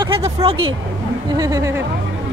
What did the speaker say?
Look at the froggy.